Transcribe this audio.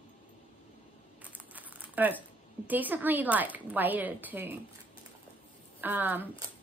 But it's decently like weighted too.